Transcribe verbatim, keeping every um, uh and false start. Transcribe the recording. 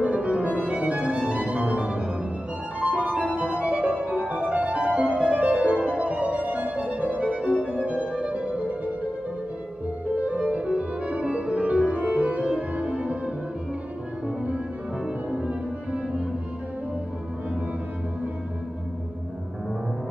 (no speech)